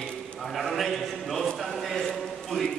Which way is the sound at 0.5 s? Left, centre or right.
Centre.